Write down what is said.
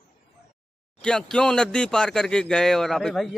क्यों नदी पार करके गए और आप? भाई।